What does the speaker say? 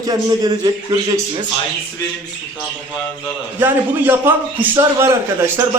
Kendine gelecek, göreceksiniz. Aynısı benim bir sultan papağanında da var. Yani bunu yapan kuşlar var arkadaşlar.